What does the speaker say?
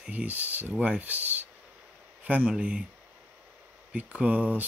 His wife's family, because